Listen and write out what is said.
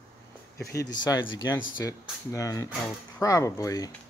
If he decides against it, then I'll probably